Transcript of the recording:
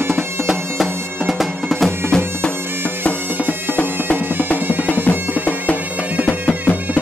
(no speech)